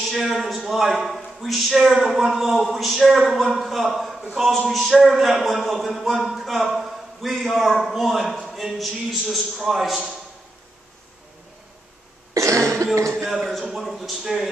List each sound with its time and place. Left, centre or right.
0.0 s a man's voice: centre
12.4 s cough: right
13.5 s a man's voice: centre